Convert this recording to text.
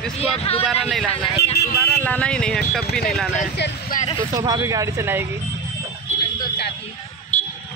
इसको अब दोबारा नहीं लाना है, दोबारा लाना ही नहीं है, कभी नहीं लाना है। चल दोबारा। तो शोभा भी गाड़ी चलाएगी। दो चाबी।